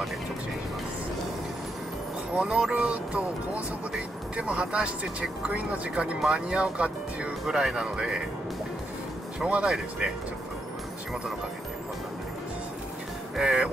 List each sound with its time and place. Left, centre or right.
2.3 s speech: centre
9.4 s speech: centre
13.4 s speech: centre